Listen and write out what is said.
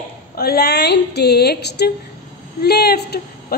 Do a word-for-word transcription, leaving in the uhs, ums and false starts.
Align text left.